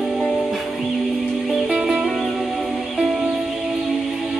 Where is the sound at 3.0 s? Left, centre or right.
Centre.